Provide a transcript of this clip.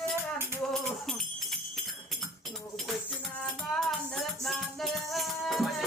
నువ్వు కొట్టిన నాన్న నాన్న.